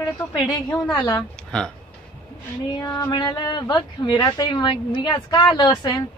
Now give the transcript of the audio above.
तो पेढे घेऊन आला आणि म्हणाला, बघ मीराताई, मग मी आज का आलो असेल?